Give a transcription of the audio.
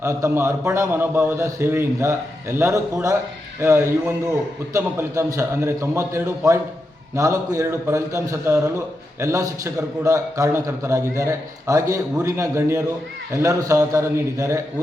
ತಮ್ಮ ಅರ್ಪಣಾ ಮನೋಭಾವದ ಸೇವೆಯಿಂದ ಎಲ್ಲರೂ ಕೂಡ ಈ ಒಂದು ಉತ್ತಮ ಫಲಿತಾಂಶ, ಅಂದರೆ 92.42 ಫಲಿತಾಂಶ ತರಲು ಎಲ್ಲ ಶಿಕ್ಷಕರು ಕೂಡ ಕಾರಣಕರ್ತರಾಗಿದ್ದಾರೆ. ಹಾಗೆ ಊರಿನ ಗಣ್ಯರು ಎಲ್ಲರೂ ಸಹಕಾರ ನೀಡಿದ್ದಾರೆ.